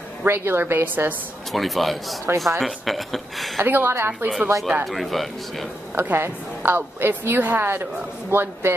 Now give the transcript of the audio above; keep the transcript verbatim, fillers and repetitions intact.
Regular basis? twenty-fives. twenty-fives? I think a lot of athletes would like that. twenty-fives, yeah. Okay. Uh, if you had one bit